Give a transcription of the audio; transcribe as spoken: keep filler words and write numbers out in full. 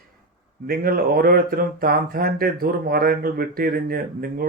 നിങ്ങൾ ഓരോരുത്തരും താന്താന്റെ ദുർമാർഗങ്ങൾ വിട്ടുതിരിഞ്ഞ്.